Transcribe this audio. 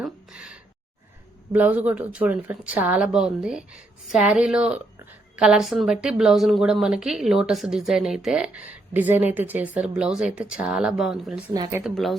Blouse కూడా చూడండి friends, చాలా బాగుంది. శారీలో కలర్స్ని బట్టి బ్లౌజ్ను కూడా మనకి లోటస్ డిజైన్ అయితే చేస్తారు. బ్లౌజ్ అయితే చాలా బాగుంది ఫ్రెండ్స్. నాకైతే బ్లౌజ్.